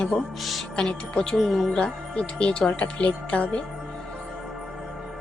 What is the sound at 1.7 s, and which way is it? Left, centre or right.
Speech, left.